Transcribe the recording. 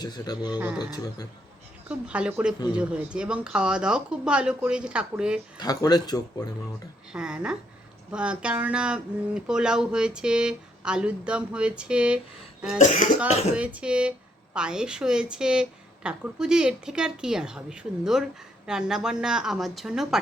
সেটা বড় কথা হচ্ছে ব্যাপার। খুব ভালো করে পুজো হয়েছে এবং খাওয়া দাওয়া খুব ভালো করেছে ঠাকুরের। ঠাকুরের চোখ পড়ে মা ওটা। হ্যাঁ না, কেননা পোলাও হয়েছে, আলুর দম হয়েছে, ধোকা হয়েছে, পায়েস হয়েছে। ঠাকুর পুজো এর থেকে আর কী আর হবে? সুন্দর রান্নাবান্না আমার জন্য।